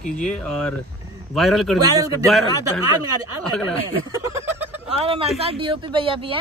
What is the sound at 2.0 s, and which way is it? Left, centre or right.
Speech, centre.